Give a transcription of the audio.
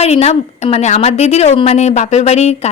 বাড়ি না, মানে আমার দিদির মানে বাপের বাড়ির।